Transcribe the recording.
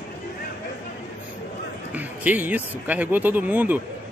Que isso, carregou todo mundo.